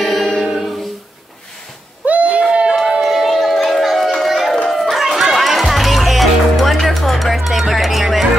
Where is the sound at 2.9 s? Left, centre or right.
Centre.